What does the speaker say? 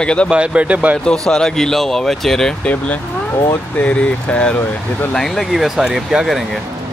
मैं कहता बाहर बैठे, बाहर तो सारा गीला हुआ हुआ है, चेहरे टेबलें। ओ तेरी खैर होए, ये तो लाइन लगी हुई है सारी, अब क्या करेंगे?